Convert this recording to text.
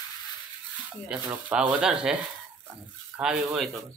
ત્યાં થોડોક ભાવ વધારે છે, પણ ખાવી હોય તો.